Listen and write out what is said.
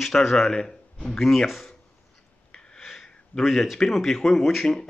Уничтожали гнев. Друзья, теперь мы переходим в очень